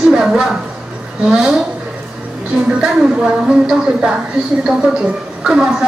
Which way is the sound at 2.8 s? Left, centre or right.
Centre.